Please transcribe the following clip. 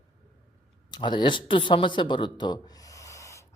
ಆದರೆ ಎಷ್ಟು ಸಮಸ್ಯೆ ಬರುತ್ತೋ.